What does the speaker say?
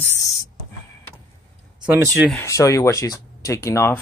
So let me show you what she's taking off.